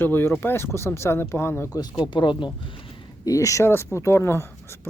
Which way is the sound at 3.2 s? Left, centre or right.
Left.